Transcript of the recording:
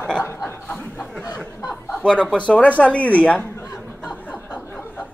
Bueno, pues sobre esa lidia.